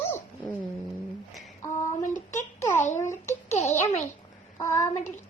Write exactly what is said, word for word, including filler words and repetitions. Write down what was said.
อืม อ๋อมันเก๋ๆมันเก๋ๆอะไหมอ๋อมัน